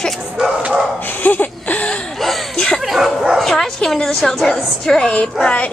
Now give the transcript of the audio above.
Tricks. Cash came into the shelter as a stray, but